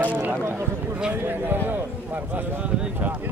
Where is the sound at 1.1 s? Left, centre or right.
Right.